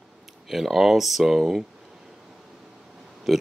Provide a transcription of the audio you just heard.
And also the